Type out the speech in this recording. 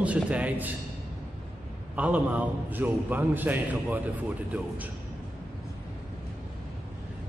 Onze tijd allemaal zo bang zijn geworden voor de dood.